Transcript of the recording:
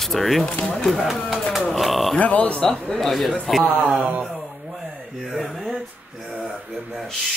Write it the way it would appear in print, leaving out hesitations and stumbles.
You have all this stuff? Oh, yeah. Wow. No way. Yeah. Yeah, man. Yeah, man.